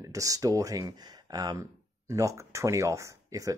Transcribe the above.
Distorting, knock 20 off if it